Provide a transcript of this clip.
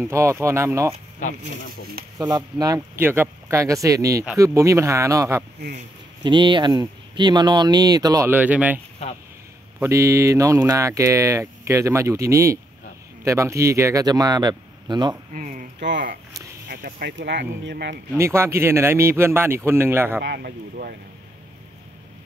ท่อน้ำเนาะ ครับน้ำผม สำหรับน้ำเกี่ยวกับการเกษตรนี่ ครับ คือบ่มีปัญหาเนาะครับ อืม ทีนี้อันพี่มานอนนี่ตลอดเลยใช่ไหม ครับ พอดีน้องหนูนาแกจะมาอยู่ที่นี่ ครับ แต่บางทีแกก็จะมาแบบนั้นเนาะ ก็อาจจะไปธุระนู่นนี่มัน มีความคิดเห็นไหนมีเพื่อนบ้านอีกคนนึงแล้วครับ บ้านมาอยู่ด้วยนะ